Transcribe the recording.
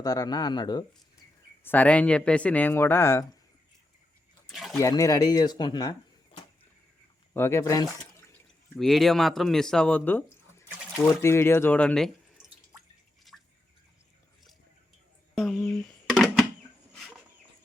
అన్న అన్నాడు. సరే అని చెప్పేసి నేను కూడా ఇవన్నీ రెడీ చేసుకుంటున్నా. Okay friends, video మాత్రం మిస్ అవ్వద్దు, పూర్తి వీడియో చూడండి.